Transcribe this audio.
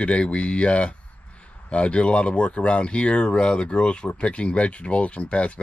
Today we did a lot of work around here. The girls were picking vegetables from Past.